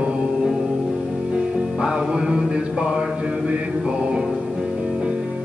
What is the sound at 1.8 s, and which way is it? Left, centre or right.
Music, centre.